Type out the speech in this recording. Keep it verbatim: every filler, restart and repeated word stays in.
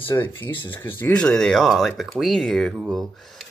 Pieces, because usually they are, like the queen here, who will.